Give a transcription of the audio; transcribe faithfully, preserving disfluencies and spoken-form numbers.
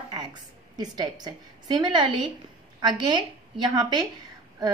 X, इस type से। Similarly again यहाँ पे।